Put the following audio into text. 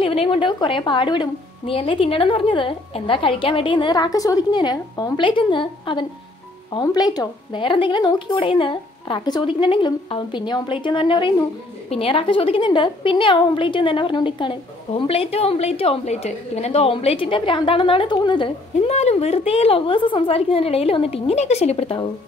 ഇവനെയും കൊണ്ട് കുറെ പാടുപെടും. നീയല്ലേ തിന്നണമെന്ന് പറഞ്ഞത്, എന്താ കഴിക്കാൻ വേണ്ടിയെന്ന് റാക്ക് ചോദിക്കുന്നതിന് ഓംപ്ലേറ്റ് എന്ന് അവൻ. ഓംപ്ലേറ്റോ, വേറെന്തെങ്കിലും നോക്കിക്കൂടെ എന്ന് റാക്ക് ചോദിക്കുന്നുണ്ടെങ്കിലും അവൻ പിന്നെ ഓംപ്ലേറ്റ് എന്ന് തന്നെ പറയുന്നു. പിന്നെ റാക്ക് ചോദിക്കുന്നുണ്ട്, പിന്നെ ഓംപ്ലേറ്റ് എന്ന് തന്നെ പറഞ്ഞുകൊണ്ടിരിക്കുകയാണ്. ഓംപ്ലേറ്റ് ഓംപ്ലേറ്റ് ഓംപ്ലേറ്റ്. ഇവനെന്തോ ഓംപ്ലേറ്റിന്റെ ഭ്രാന്താണെന്നാണ് തോന്നുന്നത്. എന്നാലും വെറുതെ ലവേഴ്സ് സംസാരിക്കുന്നതിനിടയിൽ വന്നിട്ട് ഇങ്ങനെയൊക്കെ ശല്യപ്പെടുത്താവോ?